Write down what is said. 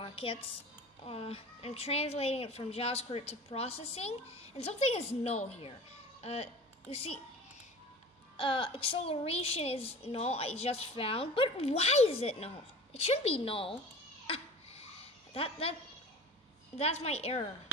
Rockets. I'm translating it from JavaScript to Processing, and something is null here. You see, acceleration is null, I just found, but why is it null? It should be null. That's my error.